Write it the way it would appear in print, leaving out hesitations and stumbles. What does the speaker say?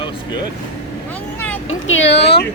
Looks good. Thank you.